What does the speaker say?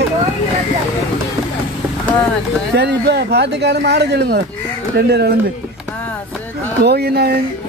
சரி, இப்போ பாட்டுக்கான மாட சொல்லுங்க. ரெண்டு பேரும் வந்து கோயினா.